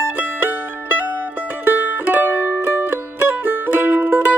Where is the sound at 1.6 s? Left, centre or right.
Right.